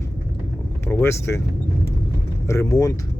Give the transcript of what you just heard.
Провести ремонт.